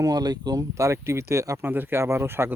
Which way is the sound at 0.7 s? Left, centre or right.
Right.